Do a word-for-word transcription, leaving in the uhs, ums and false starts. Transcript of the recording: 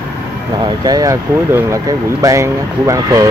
Rồi cái cuối đường là cái ủy ban, ủy ban phường.